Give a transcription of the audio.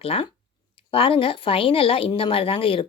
பாருங்கள், ஃபைனலாக இந்த மாதிரி தாங்க இருக்கும்.